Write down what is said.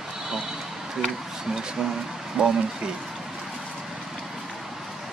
ខុសគឺស្មើស្មើបងមិនពី។